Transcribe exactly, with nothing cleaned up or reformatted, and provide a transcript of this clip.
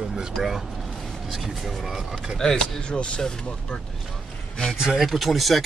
Film this, bro. Just keep filming. I'll, I'll cut. Hey, it's Israel's seven month birthday, John. Yeah, it's uh, April twenty-second.